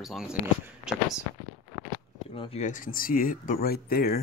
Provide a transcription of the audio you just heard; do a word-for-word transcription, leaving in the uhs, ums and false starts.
As long as I need. Check this. I don't know if you guys can see it, but right there.